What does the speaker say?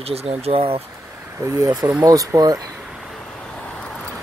Just gonna dry off. But yeah, for the most part,